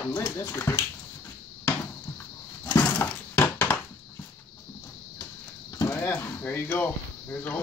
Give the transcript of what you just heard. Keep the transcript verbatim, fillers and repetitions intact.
Lid, that's for sure. Oh yeah, there you go. There's a whole.